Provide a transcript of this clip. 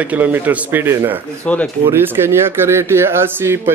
Kilometre speed है ना। 16। और इसका नया का रेट है 80।